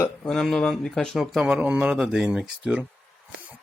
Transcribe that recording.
Önemli olan birkaç nokta var. Onlara da değinmek istiyorum.